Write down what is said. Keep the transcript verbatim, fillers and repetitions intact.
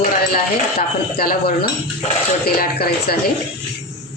वर आलेला आहे. आता आपण त्याला वरण थोडं तेल ॲड करायचं आहे.